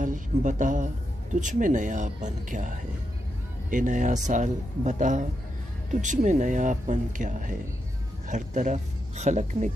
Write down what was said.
बता तुझ में नयापन क्या है, ए नया साल बता तुझ में नयापन क्या है। हर तरफ खलक ने।